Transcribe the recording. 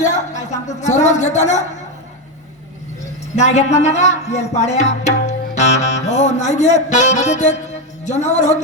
काय सांगतोस का? सर्वच घेता ना? नाही घेत म्हणा का येलपाड्या. हो, नाही घेत म्हणजे ते जनावर होत.